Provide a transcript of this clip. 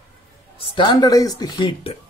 Standardised heat.